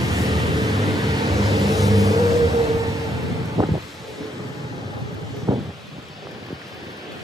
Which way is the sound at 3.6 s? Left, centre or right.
Centre.